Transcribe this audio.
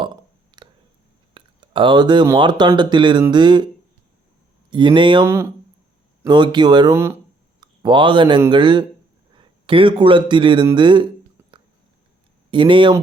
அதாவது மார்த்தாண்டத்திலிருந்து இணையம் நோக்கி வரும் வாகனங்கள் கீழ்குளத்திலிருந்து இணையம்.